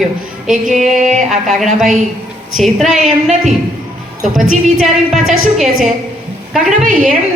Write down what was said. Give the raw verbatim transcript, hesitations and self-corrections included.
એ કે આ કાગડાભાઈ છેતરાય એમ નથી. તો પછી વિચારીને પાછા શું કહે છે, કાગડાભાઈ એમ.